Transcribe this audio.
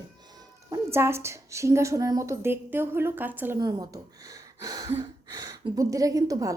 মানে জাস্ট সিংহাসনের মতো দেখতেও হলো, কাজ চালানোর মতো। বুদ্ধিটা কিন্তু ভালো।